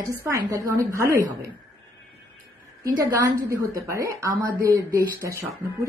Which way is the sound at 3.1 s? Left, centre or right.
Right.